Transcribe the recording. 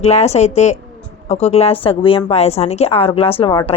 Glass అయితే ఒక glass సగ్గుబియ్యం పాయసానికి 6 గ్లాసుల వాటర్.